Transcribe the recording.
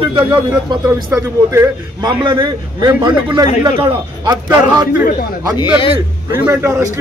విధంగా వినతి పత్రం ఇస్తుంది పోతే మమ్మల్ని మేము పండుకున్న ఇళ్ల కాడ అర్ధరాత్రి అందరినీ ప్రివెంట్ అరెస్ట్.